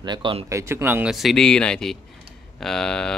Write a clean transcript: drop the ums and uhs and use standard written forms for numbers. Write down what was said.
Đấy, còn cái chức năng CD này thì